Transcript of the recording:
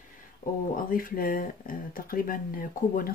وأضيف له تقريبا كوب ونص.